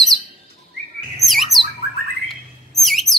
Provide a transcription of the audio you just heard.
(no speech)